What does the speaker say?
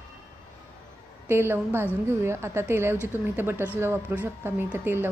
तेल लावून भाजून घेऊया. आता तेलाऐवजी तुम्ही इथे बटरसुद्धा वापरू शकता. मी इथे तेल लावून.